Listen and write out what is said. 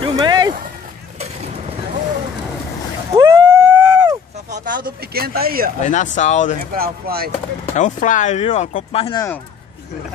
Filmei! Só faltava do pequeno, tá aí, ó. Vem na salda. É bravo, fly. É um fly, viu? Não compro mais não.